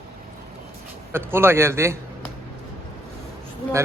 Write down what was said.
Evet, kola geldi.